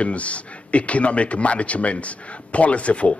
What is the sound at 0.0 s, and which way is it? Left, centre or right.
A man's voice, left.